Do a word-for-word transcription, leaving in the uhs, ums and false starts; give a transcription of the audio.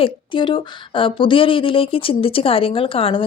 വ്യക്തി ഒരു പുതിയ രീതിയിലേക്ക് ചിന്തിച്ച് കാര്യങ്ങൾ കാണുമെന്ന്.